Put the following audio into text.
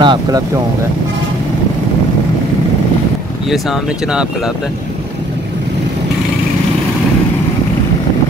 Chenab club चौक है, ये सामने चनाब क्लब है।